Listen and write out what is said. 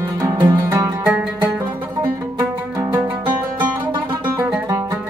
(no speech)